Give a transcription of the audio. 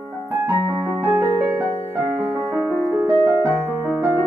(no speech)